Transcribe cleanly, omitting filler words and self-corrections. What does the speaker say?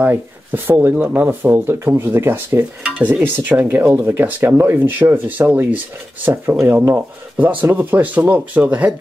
The full inlet manifold that comes with the gasket as it is to try and get hold of a gasket. I'm not even sure if they sell these separately or not, but that's another place to look. So the head